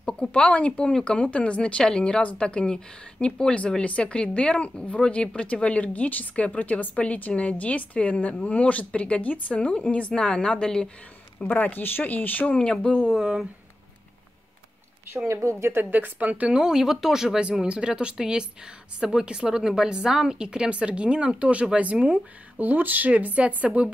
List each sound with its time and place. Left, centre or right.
0.0 s speech: centre
11.3 s speech: left
12.7 s speech: centre
13.2 s a woman's voice: centre
15.2 s a woman's voice: right
15.8 s speech: right
16.4 s a woman's voice: centre
17.4 s a woman's voice: right
22.6 s speech: right